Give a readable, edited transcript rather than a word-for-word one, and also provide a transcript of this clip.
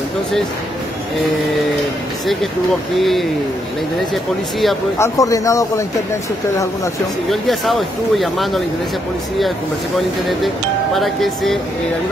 Entonces, sé que estuvo aquí la Intendencia de Policía. Pues. ¿Han coordinado con la Intendencia ustedes alguna acción? Sí, yo el día sábado estuve llamando a la Intendencia de Policía, conversé con el intendente para que se, de alguna